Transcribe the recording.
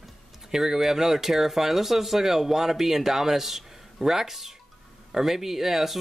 Here we go, we have another terrifying. This looks like a wannabe Indominus Rex. Or maybe, yeah, this